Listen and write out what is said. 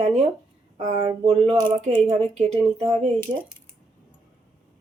জানিও। আর বললো আমাকে এইভাবে কেটে নিতে হবে, এই যে।